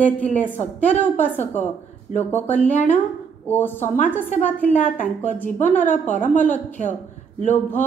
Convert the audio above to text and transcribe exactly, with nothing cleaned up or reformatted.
ସେ ଥିଲେ ସତ୍ୟର ଉପାସକ। ଲୋକକଲ୍ୟାଣ ଓ ସମାଜସେବା ଥିଲା ତାଙ୍କ ଜୀବନର ପରମ ଲକ୍ଷ୍ୟ। ଲୋଭ।